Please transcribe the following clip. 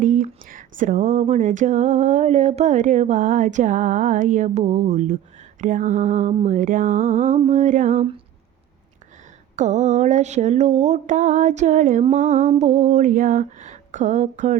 શ્રવણ જળ ભરવા જાય, બોલો રામ રામ રામ. કળશ લોટા જળમાં બોળ્યા, ખખડ.